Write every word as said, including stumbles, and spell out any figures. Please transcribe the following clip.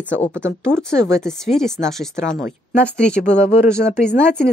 Опытом Турции в этой сфере с нашей страной. На встрече была выражена признательность.